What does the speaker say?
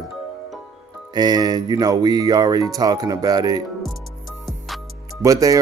And, you know, we already talking about it. But they